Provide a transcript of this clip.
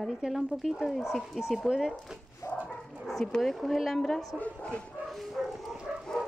Acaríciala un poquito y si puedes cogerla en brazos.